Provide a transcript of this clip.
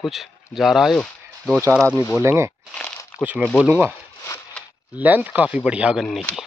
कुछ जा रहा है, दो चार आदमी बोलेंगे, कुछ मैं बोलूँगा। लेंथ काफ़ी बढ़िया गन्ने की।